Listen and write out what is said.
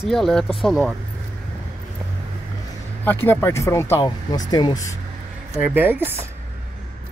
E alerta sonoro. Aqui na parte frontal nós temos airbags.